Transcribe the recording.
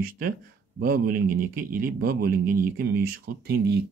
Múyeshti b bólingen 2 или b bólingen 2 múyesh qılıp teńdey